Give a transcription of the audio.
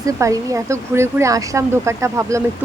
পারিনি, এত ঘুরে ঘুরে আসলাম দোকানটা, ভাবলাম একটু।